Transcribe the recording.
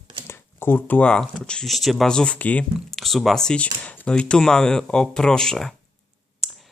Courtois, oczywiście bazówki, Subasic. No i tu mamy, o proszę.